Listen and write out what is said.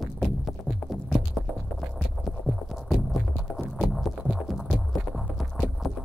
(no speech)